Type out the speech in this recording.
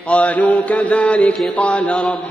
قالوا كذلك قال ربك.